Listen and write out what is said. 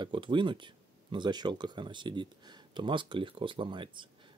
Так вот вынуть, на защелках она сидит, то маска легко сломается.